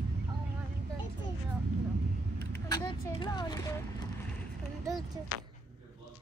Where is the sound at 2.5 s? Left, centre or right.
Centre.